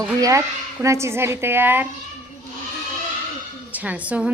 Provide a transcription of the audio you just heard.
बघूयात कुणाची झाली तयार. छान सोहम.